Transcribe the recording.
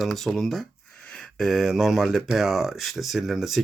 Solunda. Normalde PA işte serilerinde.